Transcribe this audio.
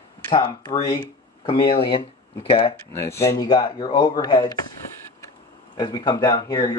Tom 3 Chameleon. Okay. Nice. Then you got your overheads. As we come down here,